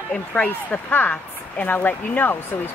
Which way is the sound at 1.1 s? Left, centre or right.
Left.